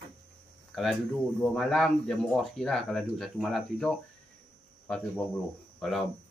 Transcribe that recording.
Kalau duduk 2 malam dia murah sikit lah. Kalau duduk satu malam tidur 180. Kalau